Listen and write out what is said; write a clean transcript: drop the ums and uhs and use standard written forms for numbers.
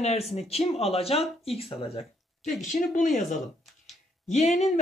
Enerjisini kim alacak? X alacak. Peki şimdi bunu yazalım. Y'nin